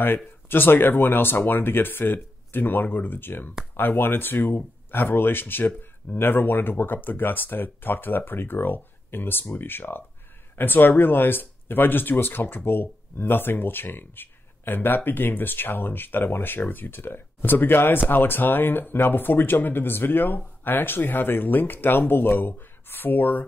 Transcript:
Right? Just like everyone else, I wanted to get fit, didn't want to go to the gym. I wanted to have a relationship, never wanted to work up the guts to talk to that pretty girl in the smoothie shop. And so I realized if I just do what's comfortable, nothing will change. And that became this challenge that I want to share with you today. What's up, you guys? Alex Heyne. Now, before we jump into this video, I actually have a link down below for